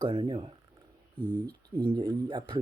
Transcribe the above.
가는요, 이 앞으로.